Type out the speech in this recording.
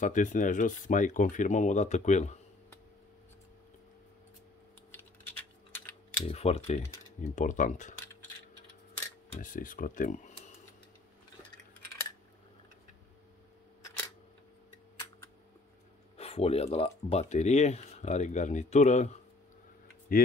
La tensiunea jos, mai confirmăm o dată cu el. E foarte important. Hai să-i scoatem folia de la baterie, are garnitură. E